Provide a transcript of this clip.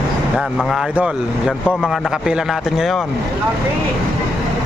Yan mga idol, yan po mga nakapila natin ngayon.